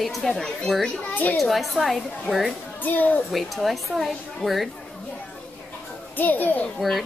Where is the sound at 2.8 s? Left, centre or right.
Left.